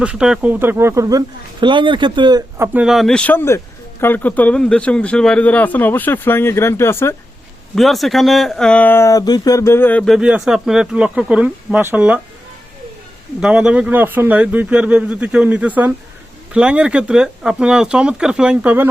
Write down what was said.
1500 টাকা কবুতর ক্রয় করবেন। ফ্লাইংয়ের ক্ষেত্রে আপনারা নিঃসন্দেহে কালেক্ট করতে পারবেন। দেশ এবং দেশের বাইরে যারা আছেন অবশ্যই ফ্লাইংয়ের গ্যারান্টি আছে। ভিউয়ার্স, এখানে দুই পেয়ার বেবি আছে, আপনারা একটু লক্ষ্য করুন। মাশাল্লাহ, দামাদামি কোনো অপশন নাই। দুই পেয়ার বেবি যদি কেউ নিতে চান, ফ্লাইংয়ের ক্ষেত্রে আপনারা চমৎকার ফ্লাইং পাবেন।